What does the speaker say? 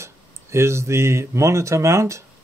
Is the monitor mount.